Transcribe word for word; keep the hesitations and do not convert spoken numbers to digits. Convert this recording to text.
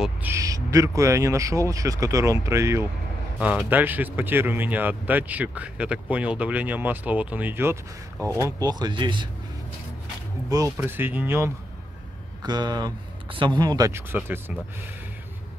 Вот дырку я не нашел, через которую он травил. А дальше из потерь у меня датчик, я так понял, давление масла, вот он идет. Он плохо здесь был присоединен к, к самому датчику, соответственно.